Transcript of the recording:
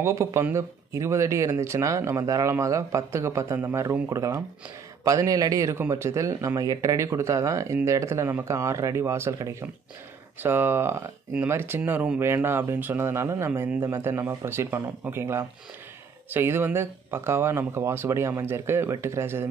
முகப்பு வந்து 20 அடி இருந்துச்சுன்னா நம்ம தாராளமாக 10க்கு 10 அந்த மாதிரி ரூம் கொடுக்கலாம். 17 அடி இருக்கும் பட்சத்தில் நம்ம 8 அடி கொடுத்தா தான் இந்த இடத்துல நமக்கு 6 அடி வாசல் கிடைக்கும். ஸோ இந்த மாதிரி சின்ன ரூம் வேண்டாம் அப்படின்னு சொன்னதுனால நம்ம இந்த மெத்தட் நம்ம ப்ரொசீட் பண்ணோம். ஓகேங்களா? ஸோ இது வந்து பக்காவாக நமக்கு வாசுபடி அமைஞ்சிருக்கு. வெட்டு கிராஸ் எதுவுமே.